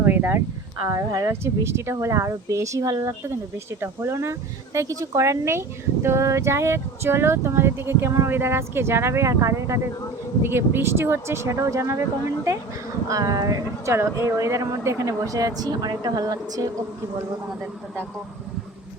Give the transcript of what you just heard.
Weather আর ভালো লাগছে। বৃষ্টিটা হলে আরও বেশি ভালো লাগতো, কিন্তু বৃষ্টিটা হলো না, তাই কিছু করার নেই। তো যাই হোক, চলো তোমাদের দিকে কেমন ওয়েদার আজকে জানাবে, আর কাদের কাদের দিকে বৃষ্টি হচ্ছে সেটাও জানাবে কমেন্টে। আর চলো এই ওয়েদারের মধ্যে এখানে বসে আছি, অনেকটা ভালো লাগছে। ও কি বলবো তোমাদের, তো দেখো।